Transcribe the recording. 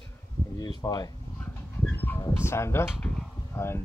I'm going to use my sander and